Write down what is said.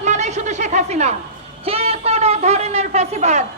মানে শুধু শেখ হাসিনা, যে কোনো ধরনের ফ্যাসিবাদ।